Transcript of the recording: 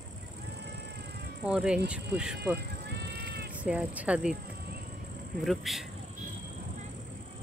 Orange पुष्प से आच्छादित वृक्ष।